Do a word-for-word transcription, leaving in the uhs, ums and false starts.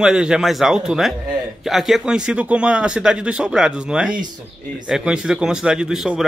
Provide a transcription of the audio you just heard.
Ele já é mais alto, né? É. Aqui é conhecido como a cidade dos sobrados, não é? Isso, isso. É conhecida como a cidade dos sobrados.